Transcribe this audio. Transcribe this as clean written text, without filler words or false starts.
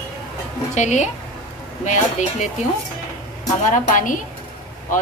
चलिए मैं अब देख लेती हूँ हमारा पानी।